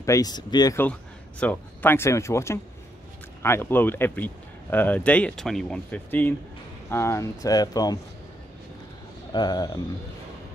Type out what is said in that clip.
Base vehicle. So thanks very much for watching. I upload every day at 21:15, and from